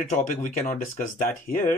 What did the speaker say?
Topic, we cannot discuss that here.